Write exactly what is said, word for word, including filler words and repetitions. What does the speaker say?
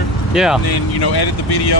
Yeah. And then, you know, edit the video.